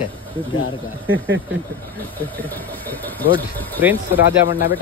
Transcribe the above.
बिहार का। Good Prince, राजा बनना बेटा।